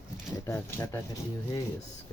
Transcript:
এটা কাটাকাটি হয়ে গেছে।